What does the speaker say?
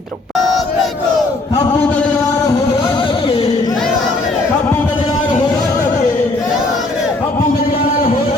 ಕಬ್ಬು ಬೆಳೆಗಾರರ ಹೋರಾಟಕ್ಕೆ, ಕಬ್ಬು ಬೆಳೆಗಾರರ ಹೋರಾಟಕ್ಕೆ, ಕಬ್ಬು ಬೆಳೆಗಾರರ ಹೋರಾಟ.